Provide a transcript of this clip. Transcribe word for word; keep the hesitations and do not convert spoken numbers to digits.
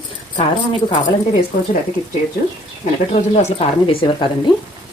కారం మీకు కావాలంటే వేసుకోవచ్చు, లేకపోతే కిప్ చేయొచ్చు. వెనకటి రోజుల్లో అసలు కారమే వేసేవారు కాదండి.